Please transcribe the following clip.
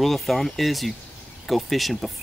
Rule of thumb is you go fishing before.